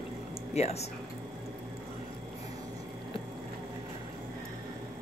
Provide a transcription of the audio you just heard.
Yes.